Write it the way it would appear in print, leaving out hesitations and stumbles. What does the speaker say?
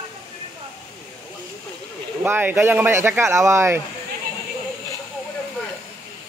Bye, kau jangan banyak cakap lah, bye.